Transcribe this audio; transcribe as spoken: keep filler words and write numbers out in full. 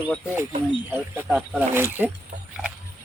বসে এখানে ঢেঁড়সটা চাষ করা হয়েছে।